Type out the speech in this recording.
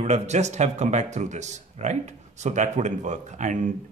Would have just have come back through this, right? So that wouldn't work. And